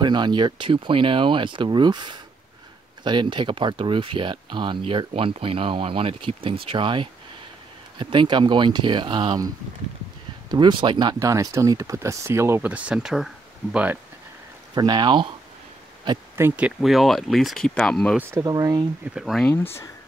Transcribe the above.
Putting on Yurt 2.0 as the roof, because I didn't take apart the roof yet on Yurt 1.0. I wanted to keep things dry. I think I'm going to, the roof's like not done. I still need to put the seal over the center, but for now, I think it will at least keep out most of the rain if it rains.